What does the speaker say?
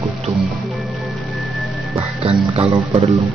Kutunggu. Bahkan kalau perlu.